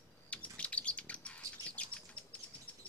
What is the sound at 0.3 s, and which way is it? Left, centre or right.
Bird, centre.